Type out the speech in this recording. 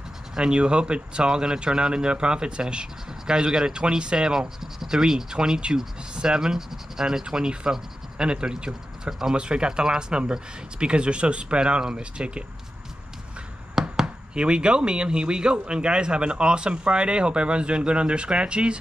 And you hope it's all going to turn out into a profit sesh. Guys, we got a 27, 3, 22, 7, and a 24, and a 32. Almost forgot the last number. It's because they're so spread out on this ticket. Here we go, man. Here we go. And guys, have an awesome Friday. Hope everyone's doing good on their scratchies.